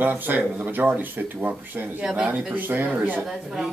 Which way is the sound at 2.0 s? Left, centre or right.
Centre.